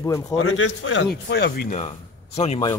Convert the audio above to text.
Byłem chory. Ale to jest twoja wina. Co oni mają?